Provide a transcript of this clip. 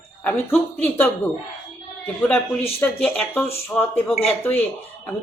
আমি খুব কৃতজ্ঞ ত্রিপুরা পুলিশটা যে এত সৎ এবং এত আমি।